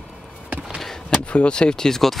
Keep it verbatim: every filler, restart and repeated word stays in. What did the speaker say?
And for your safety, it's got